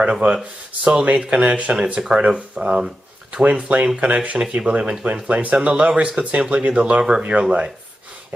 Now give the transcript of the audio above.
of a soulmate connection. It's a card of twin flame connection if you believe in twin flames. And the Lovers could simply be the lover of your life.